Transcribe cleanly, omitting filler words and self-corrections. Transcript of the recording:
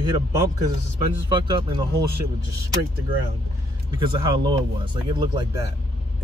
Hit a bump because the suspension's fucked up, and the whole shit would just scrape the ground because of how low it was. Like, it looked like that.